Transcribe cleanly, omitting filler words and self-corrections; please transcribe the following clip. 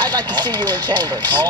I'd like to see you in chambers.